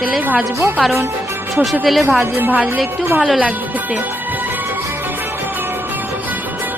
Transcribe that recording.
তেলে ভাজবো, কারণ সর্ষে তেলে ভাজলে একটু ভালো লাগে খেতে।